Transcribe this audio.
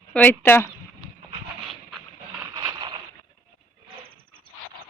ಹೋಯ್ತಾ.